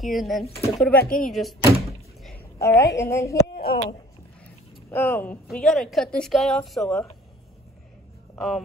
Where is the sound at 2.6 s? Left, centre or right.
Centre.